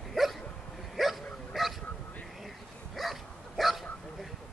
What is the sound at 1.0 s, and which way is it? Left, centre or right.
Dog, centre.